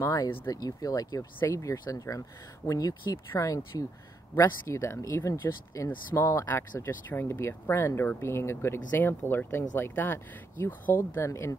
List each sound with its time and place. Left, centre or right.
0.0 s speech: left
6.4 s speech: left